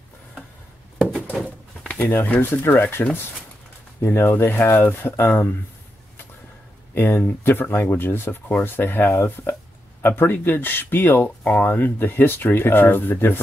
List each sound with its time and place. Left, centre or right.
1.3 s bird: centre
2.5 s speech: left
7.0 s speech: left